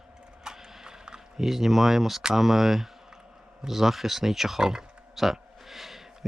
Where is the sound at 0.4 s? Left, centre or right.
Centre.